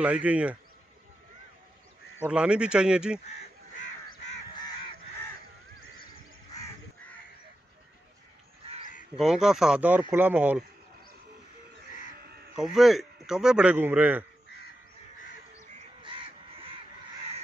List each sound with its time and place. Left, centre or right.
0.0 s speech: centre
2.2 s speech: centre
9.2 s speech: centre
12.5 s speech: centre
15.7 s crow: right